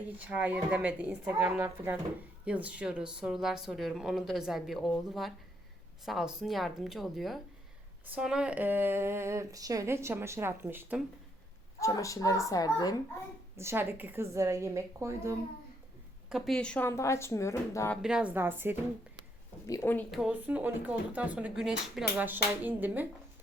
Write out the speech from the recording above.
Hiç hayır demedi. Instagram'dan falan yazışıyoruz. Sorular soruyorum. Onun da özel bir oğlu var. Sağ olsun yardımcı oluyor. Sonra şöyle çamaşır atmıştım. Çamaşırları serdim. Dışarıdaki kızlara yemek koydum. Kapıyı şu anda açmıyorum. Daha biraz daha serin. Bir 12 olsun. 12 olduktan sonra güneş biraz aşağı indi mi?